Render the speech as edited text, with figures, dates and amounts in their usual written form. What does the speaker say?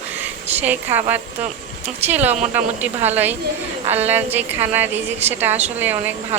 সেই খাবার তো ছিল মোটামুটি ভালোই। আল্লাহর যে খানা রিজিক সেটা আসলে অনেক ভালো।